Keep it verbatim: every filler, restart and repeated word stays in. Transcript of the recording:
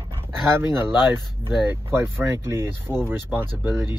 Having a life that, quite frankly, is full of responsibilities.